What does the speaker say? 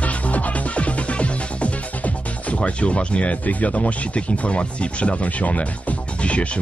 Słuchajcie uważnie tych wiadomości, tych informacji, przydadzą się one w dzisiejszym